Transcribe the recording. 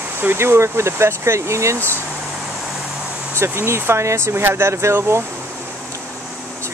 So we do work with the best credit unions. So if you need financing, we have that available. So if